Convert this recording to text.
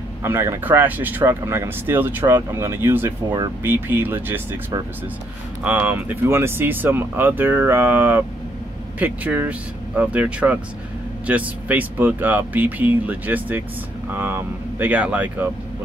I'm not gonna crash this truck. I'm not gonna steal the truck. I'm gonna use it for BP Logistics purposes. If you want to see some other pictures of their trucks, just Facebook BP Logistics. They got like a